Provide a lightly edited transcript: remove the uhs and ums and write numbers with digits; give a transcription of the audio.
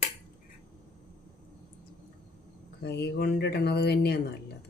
കൈ കൊണ്ടിടണത് തന്നെയാണ് നല്ലത്.